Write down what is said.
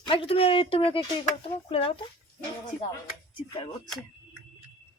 একটু তুমি ওকে একটু ইয়ে করো তো, খুলে দাও তো। চিৎকার করছে।